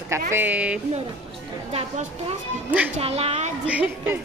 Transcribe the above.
Cafè. No de postres, de postres, gelats i.